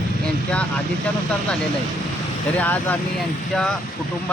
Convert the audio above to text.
यांच्या आदेशानुसार झालेलं आहे. तरी आज आम्ही यांच्या कुटुंबात.